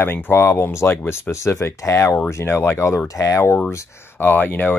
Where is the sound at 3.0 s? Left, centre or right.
Left.